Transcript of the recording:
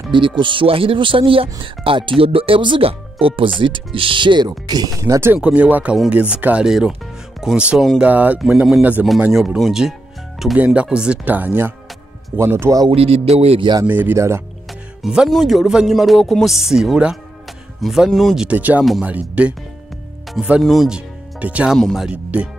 Biri ku Swahili Lusaniya at Yodo Ebuziga opposite Shell. Nate nkomyewo akawungeezi ka leero ku nsonga mwenna mwenna ze mumanyi obulungi, tugenda kuzittaanya. Wano twawuliriddewo ebyama ebirala. Nva Nnungi oluvannyuma lw'okumusiibula, Nva Nnungi tekyamumalidde, Nva Nnungi tekyamumalidde.